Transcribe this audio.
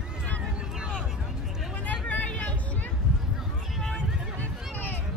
Whenever I yell shift.